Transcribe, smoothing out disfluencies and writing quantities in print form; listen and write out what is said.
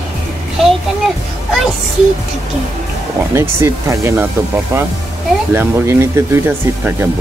এখানে অনেক সিট থাকে। অনেক সিট থাকে না তো পাপা, ল্যাম্বরগিনিতে দুইটা সিট থাকে।